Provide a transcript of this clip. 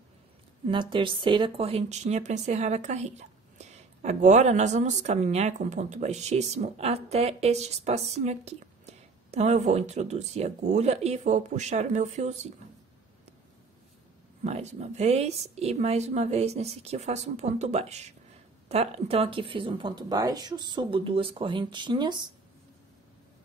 Na terceira correntinha para encerrar a carreira. Agora, nós vamos caminhar com ponto baixíssimo até este espacinho aqui. Então, eu vou introduzir a agulha e vou puxar o meu fiozinho. Mais uma vez, e mais uma vez nesse aqui eu faço um ponto baixo, tá? Então, aqui fiz um ponto baixo, subo duas correntinhas.